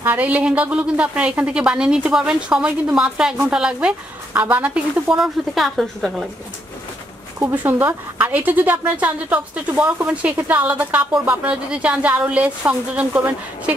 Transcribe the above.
আর এই লেহেঙ্গাগুলো কিন্তু আপনারা এখান থেকে বানিয়ে নিতে পারবেন। সময় কিন্তু মাত্র 1 ঘন্টা লাগবে, আর বানাতে কিন্তু 1500 থেকে 1800 টাকা লাগবে। খুবই সুন্দর। আর এটা যদি আপনারা চান যে টপসটা একটু বড় করবেন, সেক্ষেত্রে আলাদা কাপড়, বা আপনারা যদি চান যে আরো লেস সংযোজন করবেন,